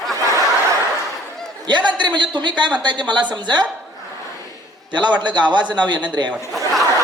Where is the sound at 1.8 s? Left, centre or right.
Right.